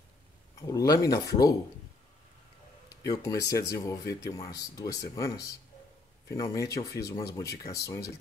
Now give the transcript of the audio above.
O Laminar Flow, eu comecei a desenvolver tem umas 2 semanas. Finalmente eu fiz umas modificações, ele